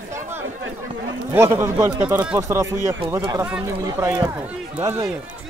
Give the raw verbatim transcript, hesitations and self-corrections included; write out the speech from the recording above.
Вот этот гольф, который в прошлый раз уехал, в этот раз он мимо не проехал. Да, Женя?